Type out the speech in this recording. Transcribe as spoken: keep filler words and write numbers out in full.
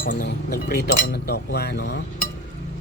Ako na, nagprito ako ng tokwa, no?